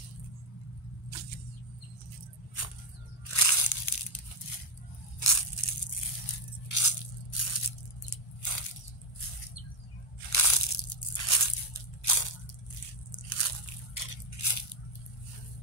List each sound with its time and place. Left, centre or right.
3.3 s tearing: left
6.7 s crunch: left
8.1 s biting: left
10.3 s crunch: left
13.1 s biting: left